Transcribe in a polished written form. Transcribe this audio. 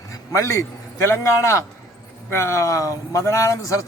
మళ్ళీ తెలంగాణ మదనానంద సరస్వతి.